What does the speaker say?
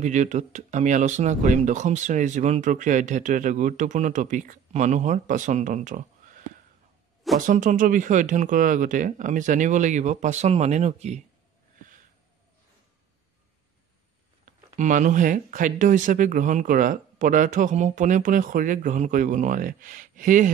ভিডিঅ'টোত আমি আলোচনা কৰিম দশম শ্ৰেণীৰ জীৱন প্ৰক্ৰিয়া অধ্যায়টোৰ এটা গুৰুত্বপূৰ্ণ টপিক, মানুহৰ পাচনতন্ত্ৰ। পাচনতন্ত্ৰৰ বিষয়ে অধ্যয়ন কৰাৰ আগতে আমি জানিব লাগিব পাচন মানেনো কি। মানুহে খাদ্য হিচাপে গ্ৰহণ কৰা পদাৰ্থসমূহ পোনে পোনে শৰীৰে গ্ৰহণ কৰিব নোৱাৰে, সেয়েহে।